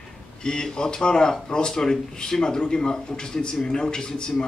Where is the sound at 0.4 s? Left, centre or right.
Centre.